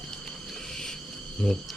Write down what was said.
นี่